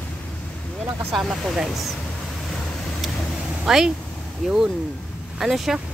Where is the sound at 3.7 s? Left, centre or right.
Centre.